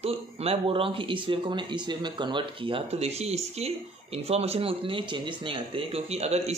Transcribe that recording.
तो मैं बोल रहा हूँ कि इस वेव को मैंने इस वेव में कन्वर्ट किया तो देखिए इसके इन्फॉर्मेशन में उतने चेंजेस नहीं आते, क्योंकि अगर इस